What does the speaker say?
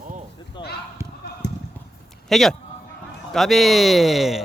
해결. 까비.